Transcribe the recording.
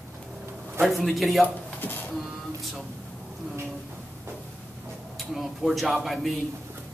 Right from the giddy up. Poor job by me.